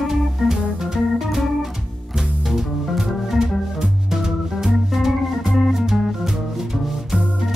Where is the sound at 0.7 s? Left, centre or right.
Centre.